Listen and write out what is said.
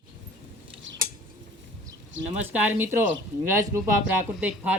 નમસ્કાર મિત્રો, હિંગળાજ કૃપા પ્રાકૃતિક ફાર્મ.